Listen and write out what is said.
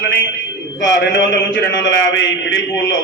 ఒక 200 నుంచి 250 మిడిల్ పూల్లో.